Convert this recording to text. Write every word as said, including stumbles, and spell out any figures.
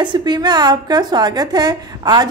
Recipe में आपका स्वागत है। आज।